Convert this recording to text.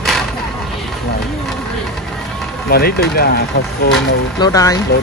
មកនេះដូចថា Costco នៅ Lodi។